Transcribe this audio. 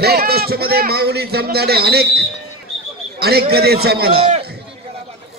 Red मध्ये माऊली जमदाडे अनेक अनेक गदेचा मालक.